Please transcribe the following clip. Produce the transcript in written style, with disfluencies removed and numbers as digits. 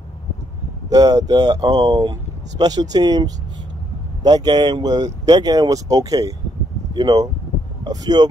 The special teams, their game was okay. You know, a few of